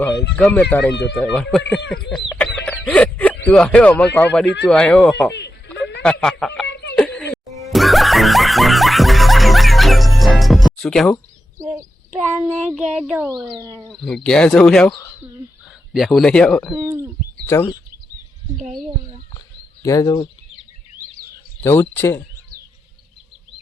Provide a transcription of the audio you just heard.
હોય, ગમે તારે જતો હોય, બરાબર. તું આવ્યો, અમને ખબર પડી તું આવ્યો. શું કહેવું? ઘેર જવું આવ, બેહું નહીં આવ. ચમ ઘેર જવું? જવું જ છે.